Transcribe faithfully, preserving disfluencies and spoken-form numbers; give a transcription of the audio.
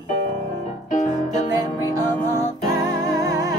The memory of all that.